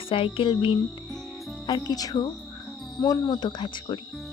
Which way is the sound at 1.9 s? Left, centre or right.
Left.